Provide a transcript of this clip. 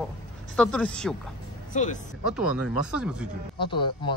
スタッドレス仕様か。そうです。あとは何、マッサージもついてる。あとはまあ。